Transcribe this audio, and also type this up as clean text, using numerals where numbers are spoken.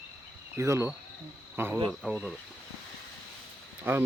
ಇದಲ್ವ? ಹಾಂ, ಹೌದು ಹೌದು.